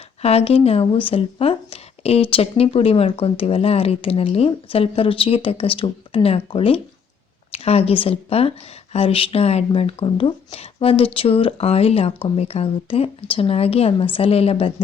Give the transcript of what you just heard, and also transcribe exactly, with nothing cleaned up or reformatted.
ಹಾಗೆ ನಾವು ಸ್ವಲ್ಪ ಈ ಚಟ್ನಿ ಪುಡಿ ಮಾಡ್ಕೊತೀವಲ್ಲ, ಆ ರೀತಿಯಲ್ಲಿ ಸ್ವಲ್ಪ ರುಚಿಗೆ ತಕ್ಕಷ್ಟು ಉಪ್ಪನ್ನು ಹಾಕ್ಕೊಳ್ಳಿ. ಹಾಗೆ ಸ್ವಲ್ಪ ಅರಿಶಿನ ಆ್ಯಡ್ ಮಾಡಿಕೊಂಡು ಒಂದು ಚೂರು ಆಯಿಲ್ ಹಾಕ್ಕೊಬೇಕಾಗುತ್ತೆ. ಚೆನ್ನಾಗಿ ಆ ಮಸಾಲೆ ಎಲ್ಲ ಬದನೆ.